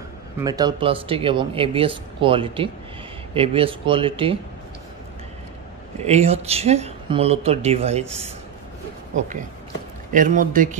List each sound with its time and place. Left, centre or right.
0.4 s speech: centre
5.9 s speech: right
10.1 s speech: right